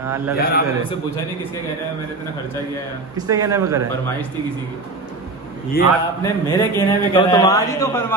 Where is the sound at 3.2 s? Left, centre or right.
Centre.